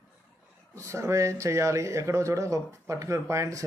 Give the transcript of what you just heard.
Survey చేయాలి. ఎక్కడో చోట ఒక పర్టికులర్ పాయింట్.